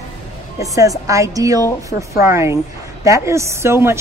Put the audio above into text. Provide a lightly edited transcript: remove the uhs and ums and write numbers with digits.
It says ideal for frying. That is so much.